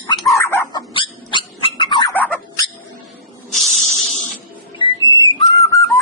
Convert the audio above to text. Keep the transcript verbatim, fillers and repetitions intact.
(no speech)